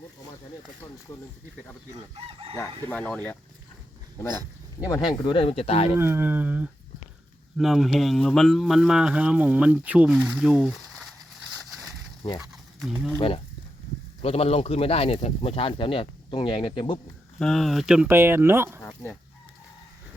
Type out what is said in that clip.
มุดออกมาแถวนี้ปลาช่อนตัวหนึ่งที่เป็ดเอาไปกินน่ะ น่ะขึ้นมานอนอีกแล้ว เห็นไหมน่ะ นี่มันแห้งกระดูกได้มันจะตายเนี่ย น้ำแห้งแล้วมันมาหาหม่องมันชุ่มอยู่ เนี่ย นี่เนาะ เห็นไหมน่ะ เราจะมันลงคืนไม่ได้เนี่ย เมื่อเช้าแถวเนี่ยตรงแยงเนี่ยเต็มบุ๊บ เออ จนแปนเนาะ ครับเนี่ย